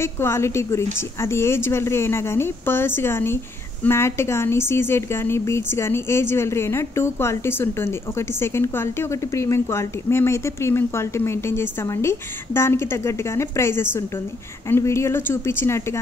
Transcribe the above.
Quality గురించి, అది ఏ jewellery అయినా కానీ, పర్స్ కానీ, మ్యాట్ కానీ, సీజెడ్ కానీ, బీడ్స్ కానీ, ఏ జ్యువెలరీ అయినా టూ క్వాలిటీస్ ఉంటుంది. ఒకటి సెకండ్ క్వాలిటీ, ఒకటి ప్రీమియం క్వాలిటీ. మేమైతే premium quality maintain చేస్తామండి. దానికి తగ్గట్టుగానే ప్రైజెస్ ఉంటుంది. అండ్ వీడియోలో చూపించినట్టుగా.